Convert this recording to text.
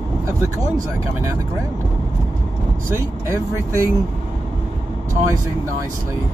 Of the coins that are coming out of the ground. See, everything ties in nicely.